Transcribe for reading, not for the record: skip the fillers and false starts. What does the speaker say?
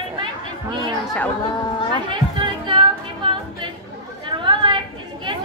Masya Allah. Historical people with their life.